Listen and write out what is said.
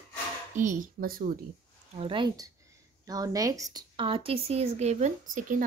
E, Mussoorie. Alright. Now next RTC is given. Second